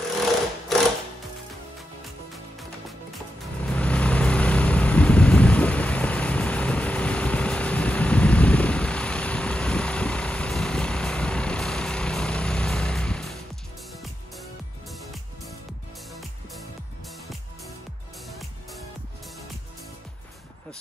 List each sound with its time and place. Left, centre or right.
3.6 s vehicle: centre
14.9 s music: centre